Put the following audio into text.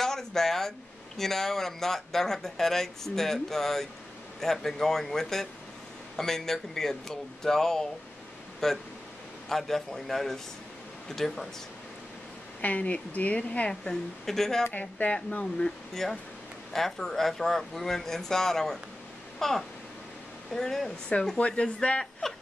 Not as bad, you know, and I don't have the headaches that have been going with it. I mean, there can be a little dull, but I definitely notice the difference. And it did happen. It did happen. At that moment. Yeah. After we went inside, I went, huh, there it is. So what does that